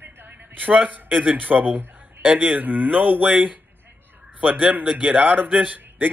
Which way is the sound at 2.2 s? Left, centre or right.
Right.